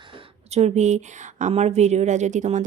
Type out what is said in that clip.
প্রচুর ভিড়। আমার ভিডিওটা যদি তোমাদের।